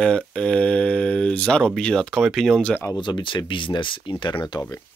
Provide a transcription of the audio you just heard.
zarobić dodatkowe pieniądze albo zrobić sobie biznes internetowy.